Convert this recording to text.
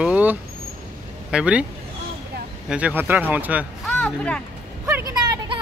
हो है बुढी, यहाँ चाहिँ खतरा ठाउँ छ। फर्किन आँटेको।